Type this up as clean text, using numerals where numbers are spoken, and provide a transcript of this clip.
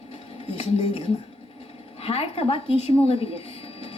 Yeşim değil, değil mi? Her tabak yeşim olabilir.